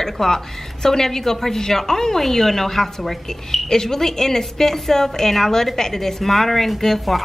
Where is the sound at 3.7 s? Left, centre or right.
Centre.